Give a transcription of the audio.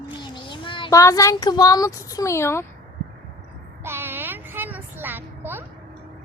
Yemeğim var. Bazen kıvamı tutmuyor. Ben hem ıslak kum.